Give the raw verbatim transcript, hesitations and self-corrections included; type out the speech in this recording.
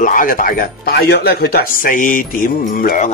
乸嘅大嘅，大約咧佢都係四點五兩。